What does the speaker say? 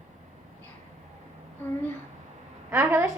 Olmuyor. Arkadaşlar.